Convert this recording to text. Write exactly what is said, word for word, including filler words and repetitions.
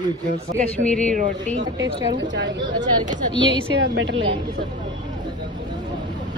कश्मीरी रोटी test करूँ, ये इसके साथ बेटर लगेगा।